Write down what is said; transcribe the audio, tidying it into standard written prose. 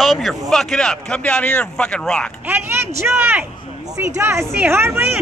Home, you're fucking up. Come down here and fucking rock. And enjoy. See Hardway.